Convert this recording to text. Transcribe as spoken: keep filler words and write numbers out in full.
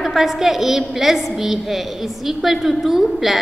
पास क्या ए plus B है is equal to two plus.